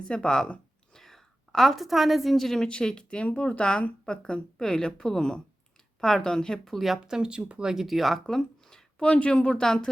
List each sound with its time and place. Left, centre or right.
0.1 s speech: left
0.9 s a woman's voice: centre
2.6 s speech: centre
3.2 s speech: left; by 6.6 s centre
6.7 s speech: centre
7.0 s speech: right
7.6 s speech: centre
8.3 s a sound: centre
9.0 s speech: left